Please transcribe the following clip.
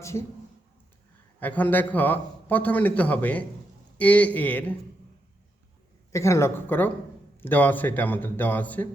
এখন দেখো, প্রথমে নিতে হবে এ এর, এখানে লক্ষ্য করো দেওয়া আছে, এটা আমাদের দেওয়া আছে।